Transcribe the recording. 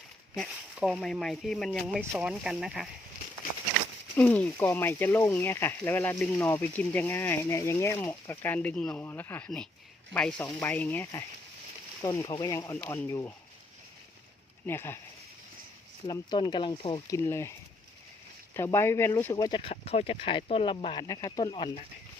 เนี่ยกอใหม่ ๆ ที่มันยังไม่ซ้อนกันนะคะ กอใหม่จะโล่งเงี้ยค่ะ แล้วเวลาดึงหน่อไปกินจะง่ายเนี่ย อย่างเงี้ยเหมาะกับการดึงหน่อแล้วค่ะนี่ใบสองใบอย่างเงี้ยค่ะ ต้นเขาก็ยังอ่อนๆอยู่ เนี่ยค่ะ ลำต้นกำลังพอกินเลย แถวบ้านพี่เพนรู้สึกว่าเขาจะขายต้นละบาทนะคะ ต้นอ่อนนะ